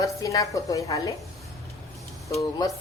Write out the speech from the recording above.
મરચી નાખો તોય હાલે. તો મરચી.